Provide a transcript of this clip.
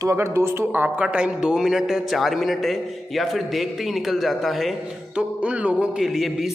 तो अगर दोस्तों आपका टाइम 2 मिनट है, 4 मिनट है या फिर देखते ही निकल जाता है, तो उन लोगों के लिए 20